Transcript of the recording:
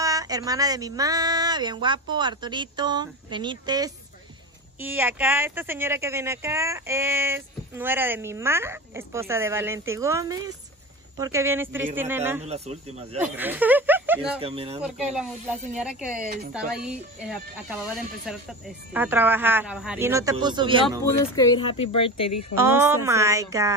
Hermana de mi mamá, bien guapo, Arturito Benítez. Y acá, esta señora que viene acá es nuera de mi mamá, esposa de Valente Gómez. ¿Por qué vienes triste, nena? Dando las últimas ya, ¿verdad? No, porque la señora que estaba ahí acababa de empezar a trabajar. Y no te puso bien. No pudo escribir happy birthday, dijo. Oh my God.